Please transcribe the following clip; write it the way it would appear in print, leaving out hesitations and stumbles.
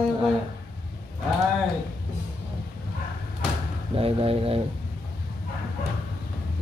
Đây. Đây đây đây.